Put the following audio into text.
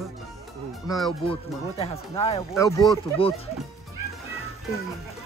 Não, é o Boto, mano. O Boto é raspado. Não, é o Boto. É o Boto, Boto.